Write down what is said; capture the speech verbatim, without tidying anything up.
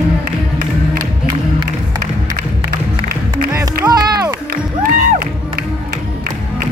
Let's go!